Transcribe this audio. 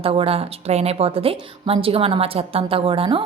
కూడా స్ట్రెయిన్ అయిపోతుంది. మంచిగా మనం ఆ చెత్త అంతా కూడాను.